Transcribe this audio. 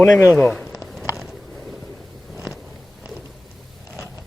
보내면서.